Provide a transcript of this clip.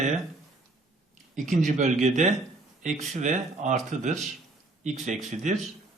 İkinci bölgede eksi ve artıdır. X eksidir.